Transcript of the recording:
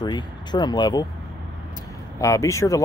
Trim level. Be sure to